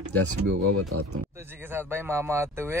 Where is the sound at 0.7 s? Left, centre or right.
Right.